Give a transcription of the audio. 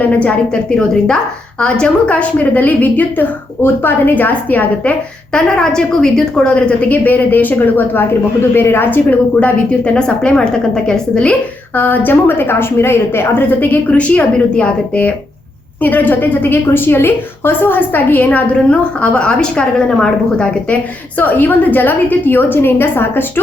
ಜಾರಿಗೆ ತರ್ತಿರೋದ್ರಿಂದ ಜಮ್ಮು ಕಾಶ್ಮೀರದಲ್ಲಿ ವಿದ್ಯುತ್ ಉತ್ಪಾದನೆ ಜಾಸ್ತಿ ಆಗುತ್ತೆ. ತನ್ನ ರಾಜ್ಯಕ್ಕೂ ವಿದ್ಯುತ್ ಕೊಡೋದ್ರ ಜೊತೆಗೆ ಬೇರೆ ದೇಶಗಳಿಗೂ ಅಥವಾ ಆಗಿರಬಹುದು, ಬೇರೆ ರಾಜ್ಯಗಳಿಗೂ ಕೂಡ ವಿದ್ಯುತ್ತನ್ನು ಸಪ್ಲೈ ಮಾಡ್ತಕ್ಕಂಥ ಕೆಲಸದಲ್ಲಿ ಜಮ್ಮು ಮತ್ತು ಕಾಶ್ಮೀರ ಇರುತ್ತೆ. ಅದರ ಜೊತೆಗೆ ಕೃಷಿ ಅಭಿವೃದ್ಧಿ ಆಗುತ್ತೆ. ಇದರ ಜೊತೆ ಜೊತೆಗೆ ಕೃಷಿಯಲ್ಲಿ ಹೊಸ ಹೊಸದಾಗಿ ಏನಾದ್ರೂ ಆವಿಷ್ಕಾರಗಳನ್ನು ಮಾಡಬಹುದಾಗುತ್ತೆ. ಸೊ ಈ ಒಂದು ಜಲವಿದ್ಯುತ್ ಯೋಜನೆಯಿಂದ ಸಾಕಷ್ಟು.